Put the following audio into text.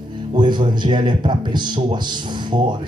O evangelho é para pessoas fortes.